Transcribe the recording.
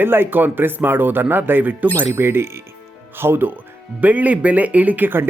Bell icon press ಮಾಡೋದನ್ನ ದಯವಿಟ್ಟು ಮರಿಬೇಡಿ. ಹೌದು, ಬೆಳ್ಳಿ ಬೆಲೆ ಇಳಿಕೆ ಕಂಡು.